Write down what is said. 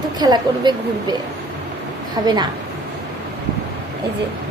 খেলা করবে, ঘুরবে, খাবে না। এই যে।